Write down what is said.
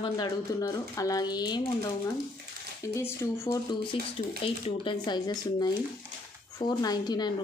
మంది అడుగుతున్నారు, అలా ఏమి ఉండవు మ్యామ్. ఇది 2, 4, 2, 6, 2, 8, 2, 10 sizes ఉన్నాయి. 499.